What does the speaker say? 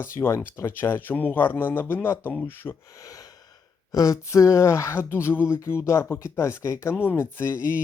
Юань втрачає. Чому гарна новина? Тому що це дуже великий удар по китайській економіці. І